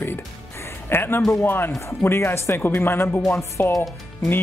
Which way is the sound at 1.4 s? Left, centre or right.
Left.